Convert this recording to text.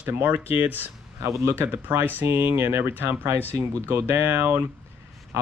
The markets. I would look at the pricing, and every time pricing would go down, I